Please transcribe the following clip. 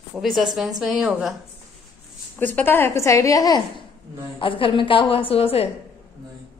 वो भी सस्पेंस में ही होगा। कुछ पता है, कुछ आइडिया है? नहीं। आज घर में क्या हुआ सुबह से? नहीं।